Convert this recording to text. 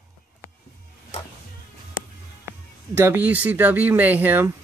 WCW Mayhem.